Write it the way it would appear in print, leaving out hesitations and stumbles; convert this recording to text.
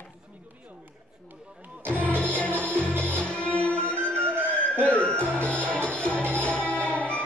Hey.